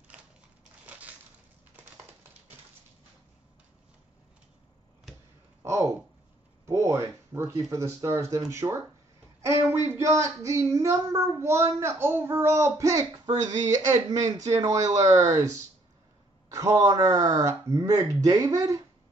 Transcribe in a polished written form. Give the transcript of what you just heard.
Oh, boy. Rookie for the Stars, Devin Shore. And we've got the number 1 overall pick for the Edmonton Oilers, Connor McDavid.